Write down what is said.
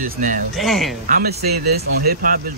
Just now. Damn. I'ma say this on Hip Hop is